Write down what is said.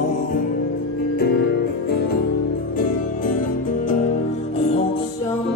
I hope some.